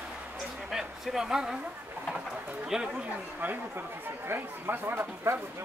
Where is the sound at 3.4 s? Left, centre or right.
Right.